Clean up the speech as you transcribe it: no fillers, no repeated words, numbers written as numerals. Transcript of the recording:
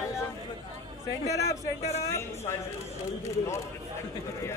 Center up, center up. Screen sizes do not reflect the reality.